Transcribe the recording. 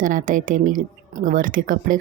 तर आता इथे मी वरती कपडे.